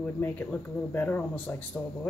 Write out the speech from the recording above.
Would make it look a little better, almost like store-bought.